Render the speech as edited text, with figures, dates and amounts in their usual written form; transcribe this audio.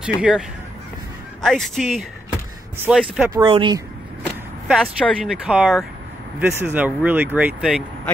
To here, iced tea, slice of pepperoni, fast charging the car. This is a really great thing.